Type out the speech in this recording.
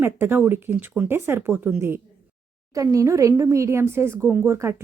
మెత్తగా ఉడికించుకుంటే సరిపోతుంది. ఇక్కడ నేను 2 మీడియం సైజ్ గోంగూర కట్టలు.